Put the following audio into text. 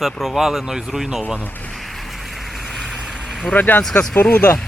Все провалено і зруйновано. Ну, радянська споруда.